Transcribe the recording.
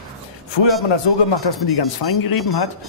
Früher hat man das so gemacht, dass man die ganz fein gerieben hat.